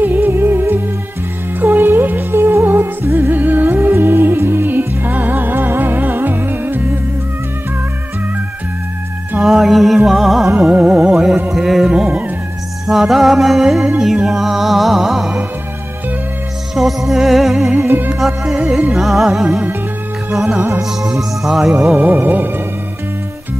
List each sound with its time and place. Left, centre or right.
0.0 s music: right
9.4 s music: centre
10.7 s music: right
11.0 s music: centre
16.7 s music: centre
17.8 s music: right
18.4 s music: centre
20.8 s music: centre
21.9 s music: right